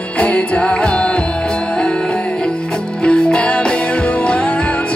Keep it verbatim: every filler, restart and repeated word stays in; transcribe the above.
ให้ได้ แต่ไม่รู้ว่า